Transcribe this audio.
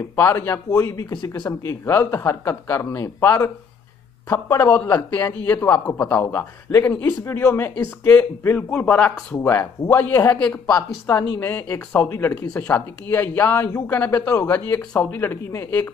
पर या कोई भी किसी किस्म की गलत हरकत करने पर थप्पड़ बहुत लगते हैं जी, ये तो आपको पता होगा। लेकिन इस वीडियो में इसके बिल्कुल बरक्स हुआ है। हुआ यह है कि एक पाकिस्तानी ने एक सऊदी लड़की से शादी की है, या यूं कहना बेहतर होगा जी एक सऊदी लड़की ने एक